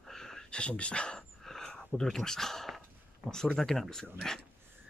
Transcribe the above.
写真でした。驚きました。まあ、それだけなんですけどね。